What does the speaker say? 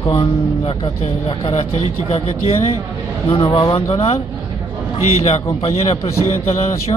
Con las características que tiene, no nos va a abandonar. Y la compañera presidenta de la Nación.